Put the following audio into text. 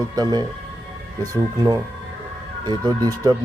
તમે કે સુખનો, એ તો ડિસ્ટર્બ.